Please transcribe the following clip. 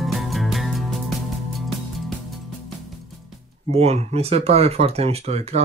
Bun, mi se pare foarte mișto ecranul.